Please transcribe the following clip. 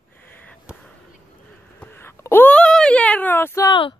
¡Uy, le rozó!